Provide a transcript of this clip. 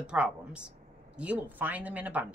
The problems, you will find them in abundance.